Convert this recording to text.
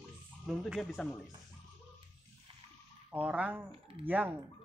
Belum tentu dia bisa nulis. Orang yang